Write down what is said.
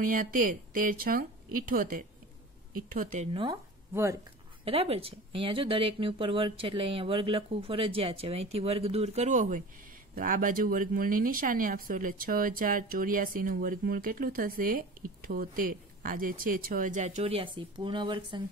ગુણ્યા 13, 13 છંગ 78, 78નો વર્ગ, બરાબર છે. અહીંયા જો દરેકની ઉપર વર્ગ છે એટલે અહીંયા વર્ગ લખવું ફરજિયાત છે. અહીંથી વર્ગ દૂર કરવો હોય તો આ બાજુ વર્ગમૂળની નિશાની આપશો એટલે 6084નું વર્ગમૂળ કેટલું થશે? 78. આ જે છે 6084 પૂર્ણ વર્ગ સંખ્યા.